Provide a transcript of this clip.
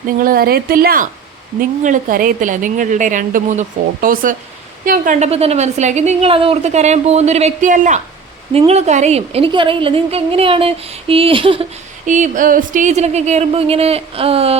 നിങ്ങൾ കരയത്തില്ല, നിങ്ങൾ കരയത്തില്ല. നിങ്ങളുടെ 2-3 ഫോട്ടോസ് ഞാൻ കണ്ടപ്പോൾ തന്നെ മനസ്സിലാക്കി നിങ്ങളത് ഓർത്ത് കരയാൻ പോകുന്നൊരു വ്യക്തിയല്ല. നിങ്ങൾ കരയും. എനിക്കറിയില്ല നിങ്ങൾക്ക് എങ്ങനെയാണ് ഈ സ്റ്റേജിലൊക്കെ കയറുമ്പോൾ ഇങ്ങനെ.